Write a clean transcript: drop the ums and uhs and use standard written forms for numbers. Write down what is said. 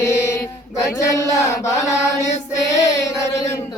గజ్జల్ల బాణాలేస్తే గజలింత.